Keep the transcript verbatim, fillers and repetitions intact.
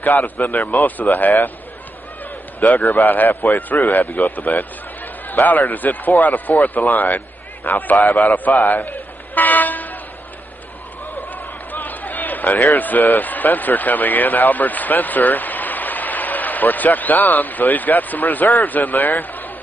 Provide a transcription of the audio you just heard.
Scott has been there most of the half. Duggar about halfway through had to go at the bench. Ballard has hit four out of four at the line. Now five out of five. And here's uh, Spencer coming in, Albert Spencer for Chuck Don. So he's got some reserves in there.